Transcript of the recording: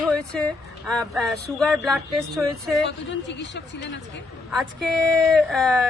হয়েছে, sugar blood test হয়েছে। কতজন চিকিৎসক ছিলেন আজকে? আজকে?